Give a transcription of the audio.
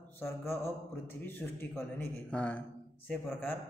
ସ୍ୱର୍ଗ ଓ ପୃଥିବୀ ସୃଷ୍ଟି କଲେ, ନାଇଁ କି? ହଁ। ସେ ପ୍ରକାର।